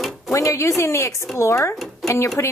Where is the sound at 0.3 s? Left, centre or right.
Left.